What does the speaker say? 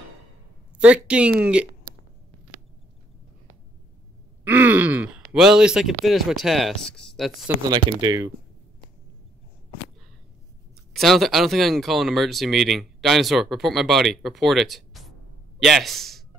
Freaking... Well, at least I can finish my tasks. That's something I can do. Cause I don't think I can call an emergency meeting. Dinosaur, report my body. Report it. Yes!